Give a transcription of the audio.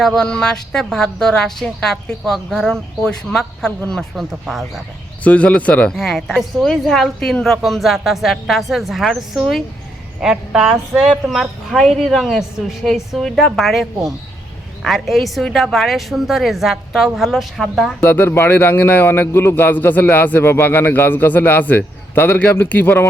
শ্রাবণ মাসতে ভাদ্র, আশ্বিন, কার্তিক, অগ্রহায়ণ, পৌষ, মাঘ, ফাল্গুন মাস পর্যন্ত পাওয়া যাবে। চুই ঝালের চারা। হ্যাঁ, তা সুই ঝাল তিন রকম জাত আছে। একটা আছে ঝাড় সুই, একটা আছে তোমার খয়েরি রঙের সুই, সেই সুইটা বাড়ে কম, আর এই সুইটা বাড়ে সুন্দর, এর জাতটাও ভালো, সাদা। যাদের বাড়ির আঙিনায় অনেকগুলো গাছগাছালি আছে বা বাগানে গাছগাছালি আছে, তাদেরকে আপনি কি পরামর্শ?